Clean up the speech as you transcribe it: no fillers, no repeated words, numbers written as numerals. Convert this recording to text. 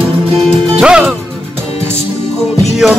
자! 가슴 피어.